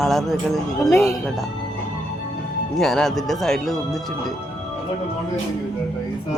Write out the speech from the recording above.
കളറുകൾ നിങ്ങൾ കാണുന്നുണ്ട. ഞാൻ അതിന്റെ സൈഡിൽ നിന്നിട്ടുണ്ട്.